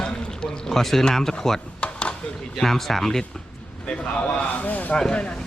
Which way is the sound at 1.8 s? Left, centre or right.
Left.